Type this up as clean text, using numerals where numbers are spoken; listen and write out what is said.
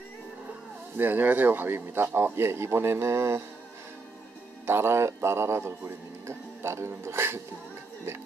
네, 안녕하세요, 바비입니다. 예, 이번에는 나라라 돌고래님인가? 나르는 돌고래님인가? 네.